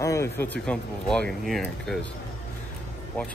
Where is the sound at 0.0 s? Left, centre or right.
Centre.